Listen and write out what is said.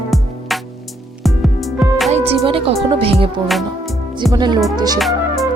তাই জীবনে কখনো ভেঙে পড়ো না, জীবনে লড়তে শেখো।